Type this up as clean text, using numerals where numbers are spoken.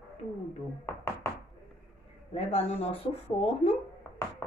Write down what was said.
Tudo. Levar no nosso forno.